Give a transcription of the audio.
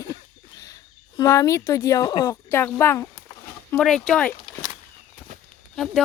ว่ามีตัวเดียวออกจากบัง บ่ได้จ้อย ครับเดี๋ยว